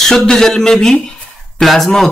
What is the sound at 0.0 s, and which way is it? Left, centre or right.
Speech, centre.